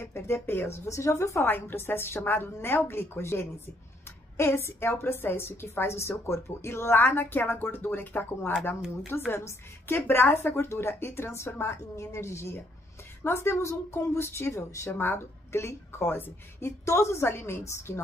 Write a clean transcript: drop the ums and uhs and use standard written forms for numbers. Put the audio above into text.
Perder peso. Você já ouviu falar em um processo chamado neoglicogênese? Esse é o processo que faz o seu corpo ir lá naquela gordura que está acumulada há muitos anos, quebrar essa gordura e transformar em energia. Nós temos um combustível chamado glicose e todos os alimentos que nós